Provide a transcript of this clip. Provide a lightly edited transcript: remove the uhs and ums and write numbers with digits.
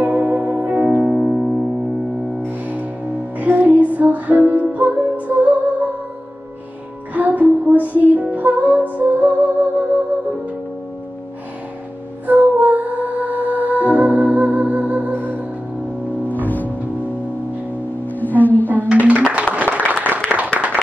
그래서 한 번 더 가보고 싶어져 너와. 감사합니다.